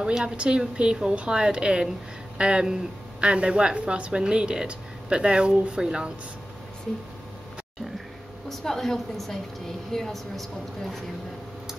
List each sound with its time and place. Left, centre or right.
0.0 s a woman's voice: right
8.5 s speech: centre